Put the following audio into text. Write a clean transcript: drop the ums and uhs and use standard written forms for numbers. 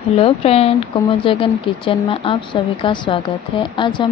Hello friend, Kumud Jagan kitchen में आप सभी का स्वागत है। आज हम